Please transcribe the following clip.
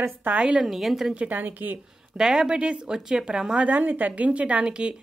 స్థాయిలను నియంత్రించడానికి, డయాబెటీస్ వచ్చే ప్రమాదాన్ని తగ్గించడానికి.